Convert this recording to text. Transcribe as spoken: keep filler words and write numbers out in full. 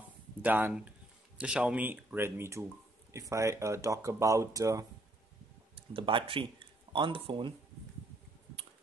than the Xiaomi Redmi two. If I uh, talk about uh, the battery on the phone,